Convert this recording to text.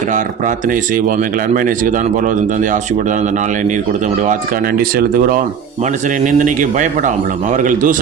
பிரார்த்தனை செய்வோம். எங்கள் அன்பை நேசிக்கதான் பரலோகத்தின் தந்தை ஆசீர்வாதம் அந்த நாளை நீர் கொடுத்த முடியும் வார்த்தைக்காக நன்றி செலுத்துகிறோம். மனுஷனின் நிந்தனைக்கு பயப்படாமலும் அவர்கள்.